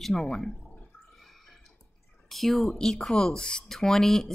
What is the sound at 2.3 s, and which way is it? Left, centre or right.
A woman's voice, centre.